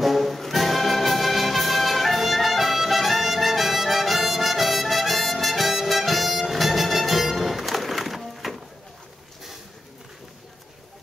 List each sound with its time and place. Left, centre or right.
0.0 s music: centre